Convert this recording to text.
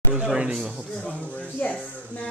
It was raining the whole time. Yes.